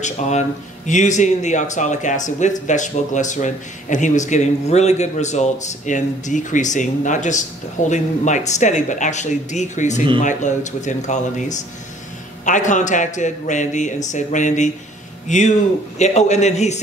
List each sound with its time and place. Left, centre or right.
0.0 s a man's voice: left